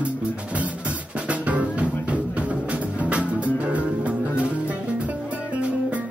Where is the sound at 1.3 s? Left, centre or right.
Right.